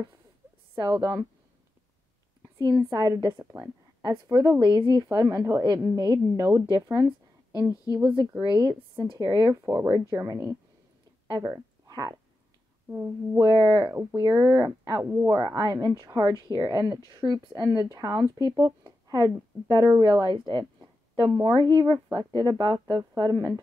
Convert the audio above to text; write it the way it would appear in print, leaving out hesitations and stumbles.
Seldom seen side of discipline. As for the lazy Fundamental, it made no difference, and he was the great centurion forward Germany ever had. Where we're at war, I'm in charge here, and the troops and the townspeople had better realize it. The more he reflected about the fundamental.